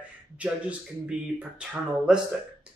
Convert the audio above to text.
Judges can be paternalistic.